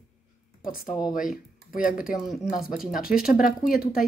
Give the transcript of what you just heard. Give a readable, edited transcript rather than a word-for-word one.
podstawowej, bo jakby to ją nazwać inaczej. Jeszcze brakuje tutaj